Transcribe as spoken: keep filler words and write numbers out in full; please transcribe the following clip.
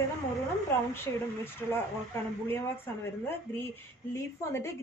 മെറൂണും brown ഷെയ്ഡും വെച്ചിട്ടുള്ള വർക്കാണ്. ബുള്ളിയൻ വർക്ക്സ് ആണ് വരുന്നത്. ഗ്രീ ലീഫ് വന്നിട്ട്.